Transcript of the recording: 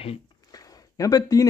है। यहाँ पे तीन।